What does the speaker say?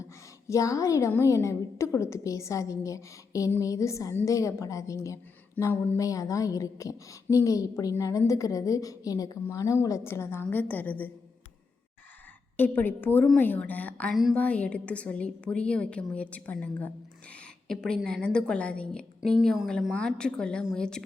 யாரிடமும் என்னை விட்டு கொடுத்து பேசாதீங்க. என் மீது சந்தேகப்படாதீங்க. நான் உண்மையாக தான் இருக்கேன். நீங்கள் இப்படி நடந்துக்கிறது எனக்கு மன உளைச்சலை தாங்க தருது. இப்படி பொறுமையோட அன்பாக எடுத்து சொல்லி புரிய வைக்க முயற்சி பண்ணுங்க. இப்படி நடந்து கொள்ளாதீங்க. நீங்கள் உங்களை மாற்றிக்கொள்ள முயற்சி.